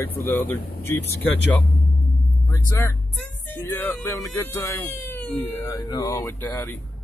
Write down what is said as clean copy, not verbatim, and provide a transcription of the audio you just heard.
Wait for the other Jeeps to catch up. Right, sir? Yeah, living a good time. Yeah, I know, with Daddy.